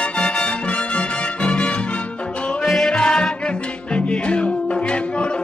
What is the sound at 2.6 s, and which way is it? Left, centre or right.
Music, centre.